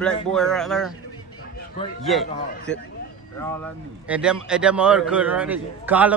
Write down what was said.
Black boy right there. Yeah. That's all I need. And them my other cousin right there. Call.